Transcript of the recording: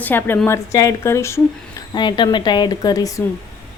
પછી આપણે મરચાં એડ કરીશું અને ટમેટાં એડ કરીશું.